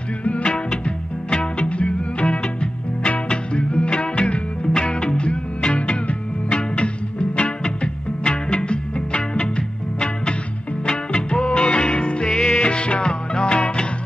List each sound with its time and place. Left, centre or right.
0.2 s music: left
4.7 s music: centre